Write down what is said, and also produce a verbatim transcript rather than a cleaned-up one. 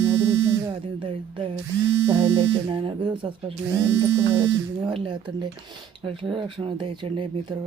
ఆది సహాయం దయచేయండి. ఆయన సస్పెషన్ రక్షణ దయచేయండి. మీ.